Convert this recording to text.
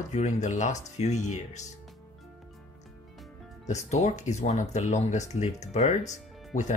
During the last few years. The stork is one of the longest-lived birds, with